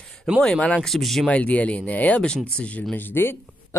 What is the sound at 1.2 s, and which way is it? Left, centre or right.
Speech, left.